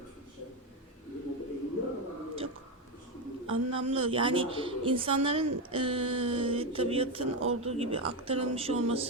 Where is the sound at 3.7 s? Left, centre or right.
Centre.